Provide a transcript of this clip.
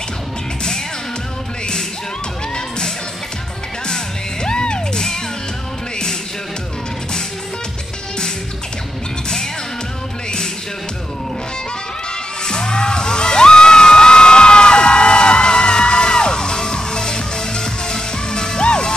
Have no place to go. Darling, have no place to go. Have no place to go.